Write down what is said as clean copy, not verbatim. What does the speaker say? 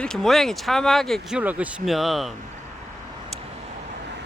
이렇게 모양이 참하게 키우려고 하시면.